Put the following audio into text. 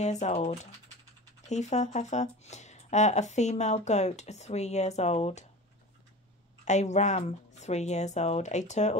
Years old. Heifer. A female goat, 3 years old. A ram, 3 years old. A turtle.